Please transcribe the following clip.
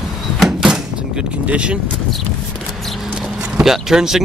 It's in good condition. Got turn signal.